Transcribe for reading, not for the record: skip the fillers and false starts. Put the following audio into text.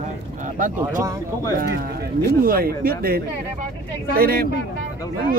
Ban tổ chức là những người biết đến tên em, những người.